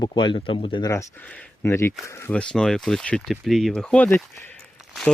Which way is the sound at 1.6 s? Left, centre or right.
Left.